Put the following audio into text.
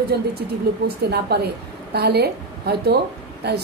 প্রিয়জনদের চিঠিগুলো পৌঁছতে না পারে, তাহলে হয়তো তার।